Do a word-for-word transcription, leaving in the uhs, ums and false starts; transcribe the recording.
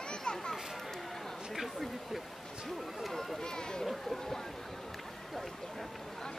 近すぎて。超。